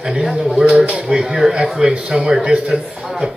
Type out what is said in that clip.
And in the words we hear echoing somewhere distant, the